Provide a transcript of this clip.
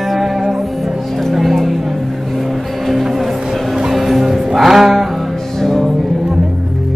I'm so.